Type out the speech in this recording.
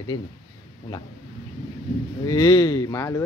เด้นี่ พู้นน่ะ เฮ้ย มาเล